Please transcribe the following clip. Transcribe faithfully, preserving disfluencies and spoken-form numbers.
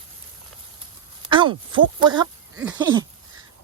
เอ้าฟุกไปครับนี่